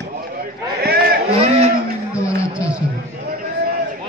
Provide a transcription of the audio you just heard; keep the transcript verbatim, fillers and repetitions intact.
आर्यन द्वारा अच्छा सर्व।